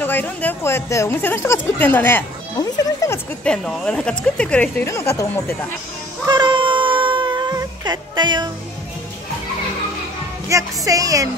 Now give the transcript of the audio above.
人がいるんだよ。こうやってお店の人が作ってんだね。お店の人が作ってんの。なんか作ってくれる人いるのかと思ってた。タラー、買ったよ。約1000円。